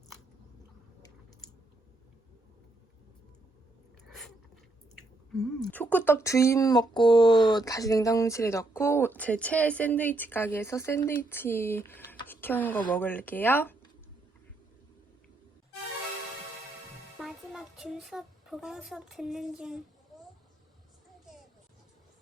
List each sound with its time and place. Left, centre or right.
5.4 s speech: centre
17.2 s a child's voice: centre